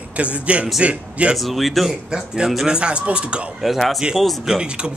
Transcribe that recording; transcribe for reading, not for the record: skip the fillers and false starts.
Cause yeah, that's what we do. Yeah, that's how it's supposed to go. That's how it's supposed to go. You need to come.